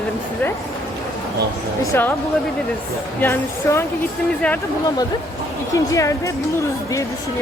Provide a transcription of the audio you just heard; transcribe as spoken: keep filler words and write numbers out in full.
Size. İnşallah bulabiliriz. Yani şu anki gittiğimiz yerde bulamadık. İkinci yerde buluruz diye düşünüyorum.